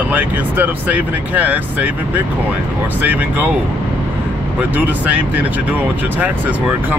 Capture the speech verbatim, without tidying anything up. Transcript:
Like, instead of saving in cash, save in Bitcoin or saving gold. But do the same thing that you're doing with your taxes, where it comes